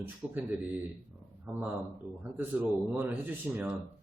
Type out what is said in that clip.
축구 팬들이 한마음 또 한뜻으로 응원을 해주시면.